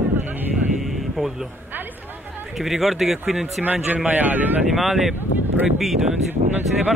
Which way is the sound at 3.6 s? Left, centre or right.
Right.